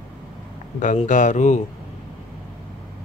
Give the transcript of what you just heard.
Kangaroo.